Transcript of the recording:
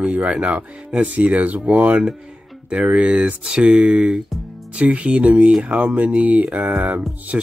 Right now. Let's see, there's one, there is two Hinami. How many?